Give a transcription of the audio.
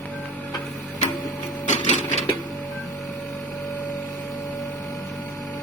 (no speech)